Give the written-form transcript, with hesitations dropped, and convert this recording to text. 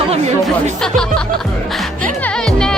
Değil mi öyle?